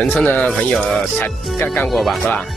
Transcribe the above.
农村的朋友才干过吧，是吧？